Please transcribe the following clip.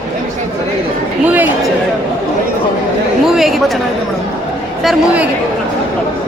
Movie ಹೇಗಿತ್ತು? Movie ಹೇಗಿತ್ತು sir? Movie ಹೇಗಿತ್ತು?